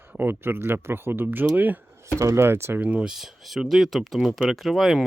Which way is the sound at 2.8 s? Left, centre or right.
Right.